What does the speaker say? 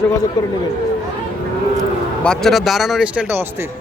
যোগাযোগ করে নেবেন। বাচ্চাটা দাঁড়ানোর স্টাইলটা অস্থির।